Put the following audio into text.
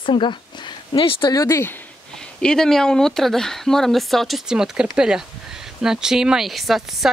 Sam ga. Ništa ljudi, idem ja unutra da moram da se očistim od krpelja. Znači ima ih, sad.